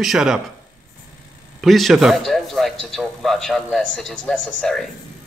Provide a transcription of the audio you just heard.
Shut up. Please shut up. I don't like to talk much unless it is necessary.